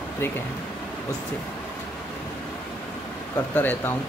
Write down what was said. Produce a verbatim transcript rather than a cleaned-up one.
Trick हैं उससे करता रहता हूँ।